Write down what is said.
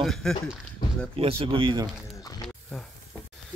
Jeszcze go widzę.